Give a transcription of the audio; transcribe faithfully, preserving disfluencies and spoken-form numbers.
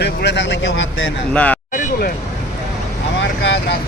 পড়ে থাকলে কেউ হাত দেয় না। না। আমার কাজ।